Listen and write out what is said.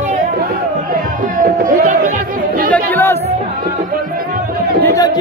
Djidjack Djilass. Djidjack.